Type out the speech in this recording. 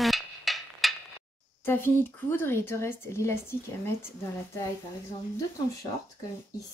T'as fini de coudre et il te reste l'élastique à mettre dans la taille par exemple de ton short comme ici.